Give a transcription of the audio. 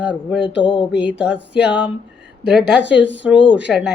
നിർവൃതോപി തസ്യാം ദൃഢശുശ്രൂഷണ.